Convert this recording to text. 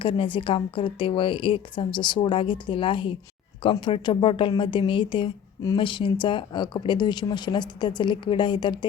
करण्याचे काम करते व एक चमचा सोडा घेतलेला आहे. कम्फर्टच्या बॉटलमध्ये मी इथे मशीनचा कपडे धुवायची मशीन असते त्याचं लिक्विड आहे, तर ते.